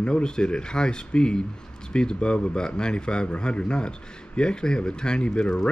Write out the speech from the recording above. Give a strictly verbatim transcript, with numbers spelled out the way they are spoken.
Notice that at high speed, speeds above about ninety-five or a hundred knots, you actually have a tiny bit of